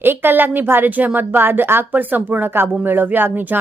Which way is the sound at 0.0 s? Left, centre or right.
Right.